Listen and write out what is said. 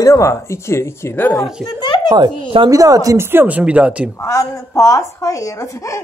Oynama. 2, 2 Lara, 2. Hayır. Sen bir daha atayım istiyor musun? Bir daha atayım. Pas, hayır.